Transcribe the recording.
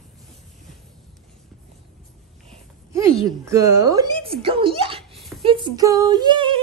Here you go. Let's go. Yeah. Let's go. Yay.